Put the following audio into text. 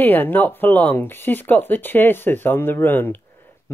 Here, not for long, she's got the chasers on the run.